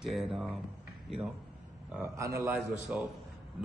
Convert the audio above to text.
And analyze yourself.